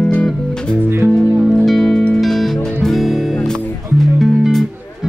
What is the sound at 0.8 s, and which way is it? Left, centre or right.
Music, right.